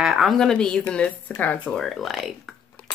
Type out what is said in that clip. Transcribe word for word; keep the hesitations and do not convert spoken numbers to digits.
I'm gonna be using this to contour. Like,